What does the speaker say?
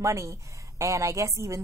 Money, and I guess even